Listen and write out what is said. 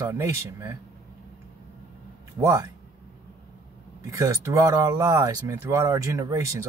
Our nation, man. Why? Because throughout our lives, man, throughout our generations,